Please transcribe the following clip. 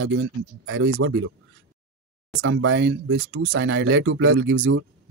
I've given arrow is what below. Combined with two cyanide, lead 2 plus will gives you.